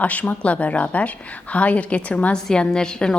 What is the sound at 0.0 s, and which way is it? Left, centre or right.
A woman's voice, left.